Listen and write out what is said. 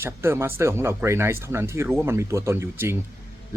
Chapter Master ของเหล่า Grey Knights เท่านั้นที่รู้ว่ามันมีตัวตนอยู่จริง